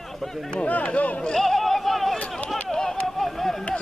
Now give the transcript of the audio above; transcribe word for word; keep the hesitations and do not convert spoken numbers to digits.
No.